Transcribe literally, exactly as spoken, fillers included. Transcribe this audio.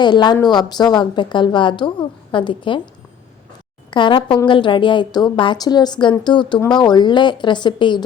ಎಲ್ಲನೂ ಅಬ್ಸರ್ವ್ ಆಗಬೇಕಲ್ವ ಅದು, ಅದಕ್ಕೆ. ಖಾರ ಪೊಂಗಲ್ ರೆಡಿ ಆಯಿತು. ಬ್ಯಾಚುಲರ್ಸ್ಗಂತೂ ತುಂಬ ಒಳ್ಳೆ ರೆಸಿಪಿ ಇದು.